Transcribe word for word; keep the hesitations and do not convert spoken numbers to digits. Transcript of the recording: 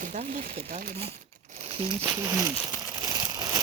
І далі кидаємо кінський гній.